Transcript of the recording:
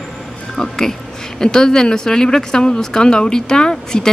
Ok, entonces de nuestro libro que estamos buscando ahorita, si